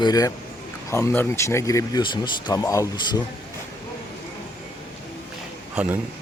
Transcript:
Böyle hanların içine girebiliyorsunuz. Tam avlusu hanın.